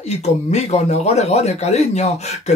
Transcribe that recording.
Y conmigo, no gore gore, cariño, que